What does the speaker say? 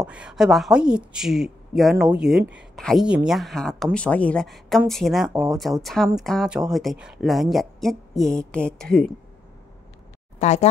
佢話可以住養老院體驗一下，咁所以呢，今次呢，我就參加咗佢哋2日1夜嘅團。大家。